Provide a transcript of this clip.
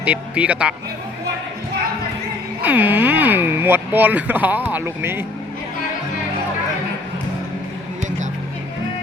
ติดพีกะตะ หมวดบอล อ๋อลูกนี้ ยังจับ